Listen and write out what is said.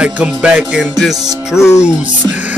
Come back and just cruise.